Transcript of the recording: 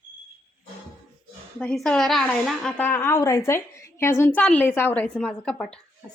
आता ही सगळं राडा आहे ना, आता आवरायचं आहे. हे अजून चाललंयच आवरायचं माझं कपाट.